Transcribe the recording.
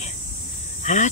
Ha?